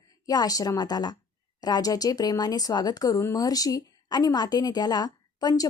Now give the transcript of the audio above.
या आश्रमात आला. राजाचे प्रेमाने स्वागत करून महर्षी आणि मातेने त्याला पंच.